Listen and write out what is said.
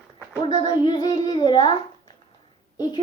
Burada da 150 lira.